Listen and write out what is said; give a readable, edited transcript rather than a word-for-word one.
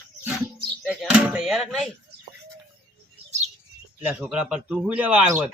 તે જણાજી તૈયાર જ નહીં? એટલે છોકરા પર તું શું લેવા આવ્યો?